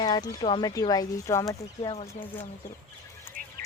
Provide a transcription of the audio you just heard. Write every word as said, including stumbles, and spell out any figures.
આટલી ટોમેટી વાવી દી, ટોમેટો ક્યાં વળગ્યા જો મિત્રો.